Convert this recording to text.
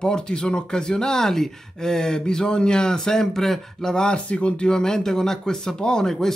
Rapporti sono occasionali, bisogna sempre lavarsi continuamente con acqua e sapone.